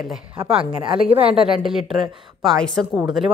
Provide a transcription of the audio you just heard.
അല്ലേ. അപ്പോൾ അങ്ങനെ, അല്ലെങ്കിൽ വേണ്ട 2 ലിറ്റർ പായസം കൂടുതൽ.